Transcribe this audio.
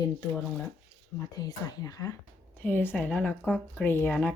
ย็นตัวลงแล้ว มาเทใส่นะคะ เทใส่แล้วเราก็เกลี่ยนะ